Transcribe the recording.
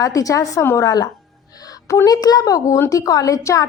तिच्या समोर आला. पुनीतला बघून ती कॉलेजच्या.